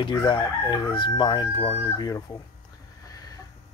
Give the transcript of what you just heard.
Do that, it is mind-blowingly beautiful.